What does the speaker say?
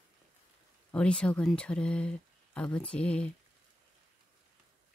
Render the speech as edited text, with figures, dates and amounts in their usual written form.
어리석은 저를 아버지.